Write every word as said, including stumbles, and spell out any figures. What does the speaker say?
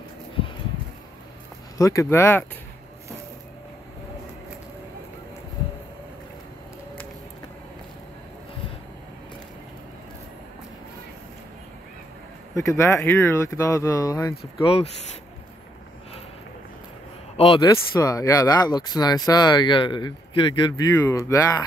Look at that. Look at that here. Look at all the lines of ghosts. Oh, this one. Yeah, that looks nice. Huh? I gotta get a good view of that.